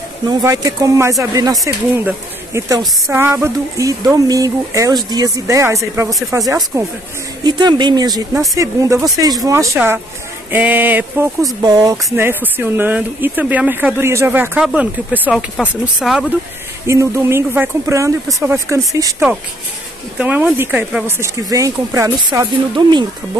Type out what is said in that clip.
Não vai ter como mais abrir na segunda. Então, sábado e domingo é os dias ideais aí para você fazer as compras. E também, minha gente, na segunda vocês vão achar poucos boxes, né, funcionando. E também a mercadoria já vai acabando, que o pessoal que passa no sábado e no domingo vai comprando e o pessoal vai ficando sem estoque. Então é uma dica aí para vocês que vêm comprar no sábado e no domingo, tá bom?